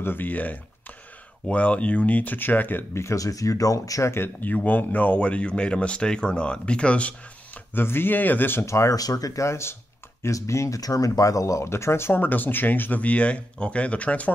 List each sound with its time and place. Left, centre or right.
0.0 s speech: left
2.9 s speech: left
3.2 s speech: left
4.1 s speech: left
7.7 s speech: left
8.6 s speech: left
8.9 s speech: left
9.5 s speech: left
12.2 s speech: left